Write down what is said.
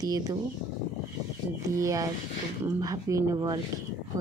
দিয়ে দেবো, দিয়ে আর একটু ভাপিয়ে নেবো আর কি।